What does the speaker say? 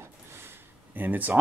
And it's